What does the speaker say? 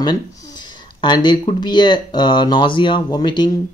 And there could be a nausea, vomiting.